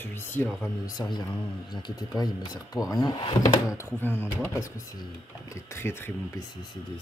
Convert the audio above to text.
Celui-ci, alors, va me servir, hein, ne vous inquiétez pas, il me sert pour rien. On va trouver un endroit parce que c'est des très très bons PC, c'est des